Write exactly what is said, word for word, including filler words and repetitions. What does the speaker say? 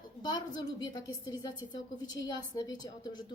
Bardzo lubię takie stylizacje całkowicie jasne, wiecie o tym, że